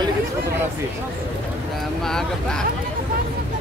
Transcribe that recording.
Maaga pa.